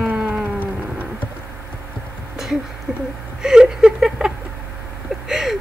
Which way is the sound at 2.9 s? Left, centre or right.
Right.